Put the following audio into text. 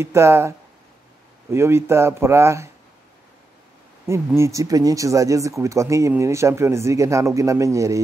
Iyo bita Prague. Ni ikipe nyinshi zagiye zikubitwa nk'iyi muri Champions League, nta nubwo inamenyereye.